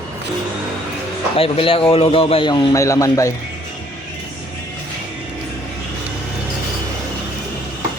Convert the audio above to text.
Bay, pabili ako lugaw bay, yung may laman bay.